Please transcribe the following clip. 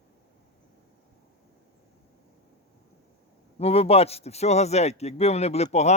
Ну, ви бачите, все газельки. Якби вони були погані.